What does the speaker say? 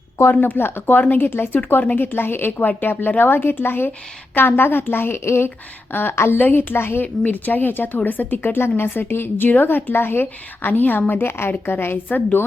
Corn घेतला आहे, sweet corn घेतला आहे एक वाटी, आपला रवा घेतला आहे, कांदा घातला आहे एक, आलं घेतलं आहे, मिरच्या घ्यायच्या थोडंसं तिखट लागण्यासाठी, जिरं घातलं आहे आणि ह्यामध्ये ॲड करायचं 2.